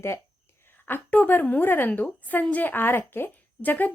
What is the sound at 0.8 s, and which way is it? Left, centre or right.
A woman's voice, left.